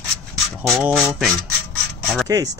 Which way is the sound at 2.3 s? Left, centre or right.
Centre.